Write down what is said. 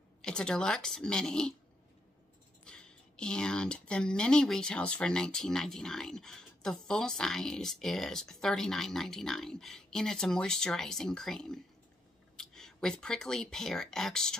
It's a deluxe mini, and the mini retails for $19.99. The full size is $39.99, and it's a moisturizing cream with prickly pear extract.